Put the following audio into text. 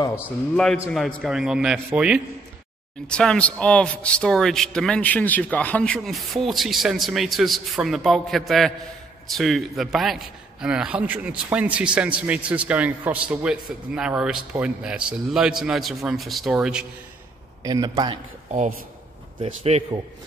So loads and loads going on there for you. In terms of storage dimensions, you've got 140 centimeters from the bulkhead there to the back, and then 120 centimeters going across the width at the narrowest point there. So loads and loads of room for storage in the back of this vehicle.